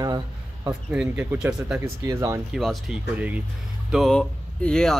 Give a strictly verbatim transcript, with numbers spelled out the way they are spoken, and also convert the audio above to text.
इनके कुछ अर्से तक इसकी अजान की आवाज़ ठीक हो जाएगी। तो ये।